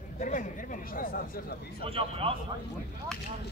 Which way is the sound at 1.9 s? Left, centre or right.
Right.